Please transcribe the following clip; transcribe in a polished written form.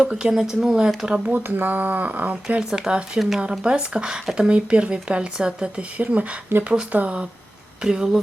Как я натянула эту работу на пяльцы, это фирмы Арабеска, это мои первые пяльцы от этой фирмы, мне просто привело.